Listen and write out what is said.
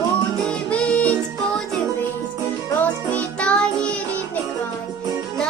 Подивись, подивись, розквітає рідний край.